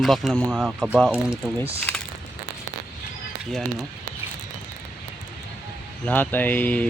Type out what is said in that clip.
Tambak ng mga kabaong nito, guys. Yan, no. Lahat ay